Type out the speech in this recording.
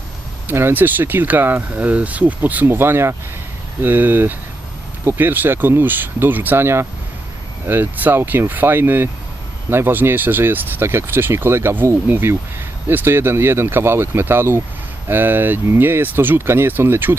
No więc jeszcze kilka słów podsumowania. Po pierwsze, jako nóż do rzucania, całkiem fajny. Najważniejsze, że jest, tak jak wcześniej kolega W mówił, jest to jeden kawałek metalu. Nie jest to rzutka, nie jest on leciutki.